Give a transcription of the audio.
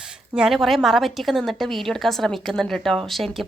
ഞാൻ കുറേ മറ പറ്റിയൊക്കെ നിന്നിട്ട് വീഡിയോ എടുക്കാൻ ശ്രമിക്കുന്നുണ്ട് കേട്ടോ. പക്ഷേ എനിക്ക്